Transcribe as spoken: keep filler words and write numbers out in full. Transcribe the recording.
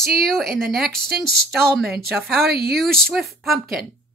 See you in the next installment of how to use Swift Pumpkin.